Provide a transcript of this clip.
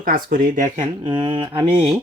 কাজ করি। দেখেন, আমি